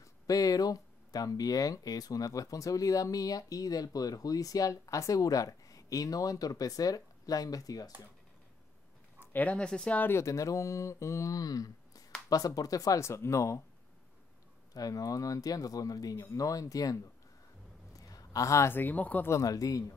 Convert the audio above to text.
Pero también es una responsabilidad mía y del Poder Judicial asegurar y no entorpecer la investigación. ¿Era necesario tener un pasaporte falso? No. No entiendo, Ronaldinho. No entiendo. Ajá, seguimos con Ronaldinho.